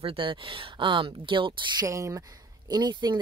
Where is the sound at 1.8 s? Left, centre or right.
Right.